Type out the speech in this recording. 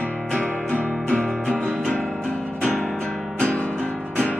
(no speech)